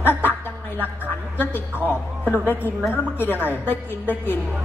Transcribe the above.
แล้วตักยังไงล่ะขันจะติดขอบ สรุปได้กินไหม แล้วมึงกินยังไง ได้กินได้กิน